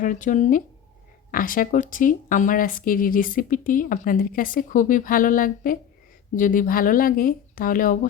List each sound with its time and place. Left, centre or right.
0.0 s speech: left